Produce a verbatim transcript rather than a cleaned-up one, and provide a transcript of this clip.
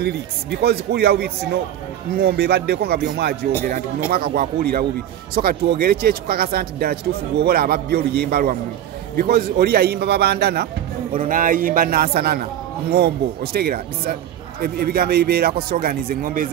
Lyrics, because kuwulira bubi sino ng'ombe ebaddeko nga buli omu agyogera nti guno omwaka gwakuwulira bubi. So kati twogere ki ekikukakasa nti ddala kituufu gwobola ababbye oluyimba lwammwe? Because oli yayimba babandana, ono n'ayimba nansanana ng'ombo, okitegeera? Ebigambo ebibeerako slogans, eŋŋombe.